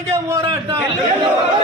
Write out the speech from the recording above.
ಹೋರಾಟ.